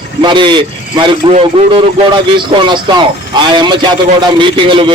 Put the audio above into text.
మరి గూడూరు కూడా తీసుకొని వస్తాం. ఆ అమ్మ చేత కూడా మీటింగులు.